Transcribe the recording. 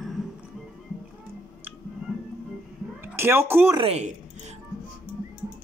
¿Qué ocurre?